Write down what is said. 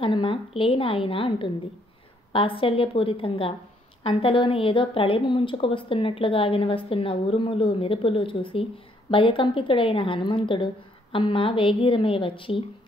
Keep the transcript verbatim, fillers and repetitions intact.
హనుమ, లే నాయనా అంటుంది వాత్సల్యపూరితంగా. అంతలోనే ఏదో ప్రళయము ముంచుకు వస్తున్నట్లుగా వినవస్తున్న ఉరుములు మెరుపులు చూసి భయకంపితుడైన హనుమంతుడు అమ్మ వేగిరమై వచ్చి.